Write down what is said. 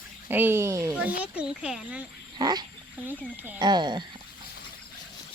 เฮ้ย คนนี้ถึงแขนนะ ฮะ คนนี้ถึงแขน เออ